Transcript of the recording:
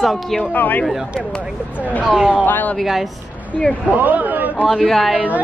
So cute. Oh, I love you guys. I love you guys.